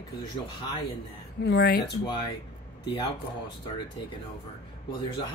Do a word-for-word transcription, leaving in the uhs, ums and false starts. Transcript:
Because there's no high in that. Right. That's why the alcohol started taking over. Well, there's a